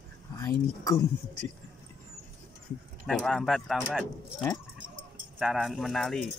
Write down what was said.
Ah, ini gung. Nang lambat, lambat. Eh? Cara menali.